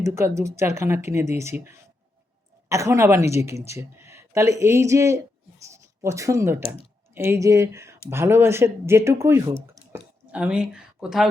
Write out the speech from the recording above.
দু চারখানা কিনে দিয়েছি, এখন আবার নিজে কিনছে। তাহলে এই যে পছন্দটা, এই যে ভালোবাসে যেটুকুই হোক, আমি কোথাও।